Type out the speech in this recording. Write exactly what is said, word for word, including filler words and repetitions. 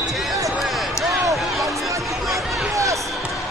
Go!